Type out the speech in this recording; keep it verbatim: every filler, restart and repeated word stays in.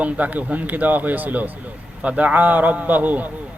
তাকে হুমকি দেওয়া হয়েছিল। ফাদাআ রাব্বাহু।